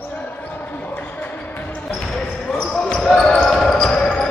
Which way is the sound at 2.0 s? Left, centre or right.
Centre.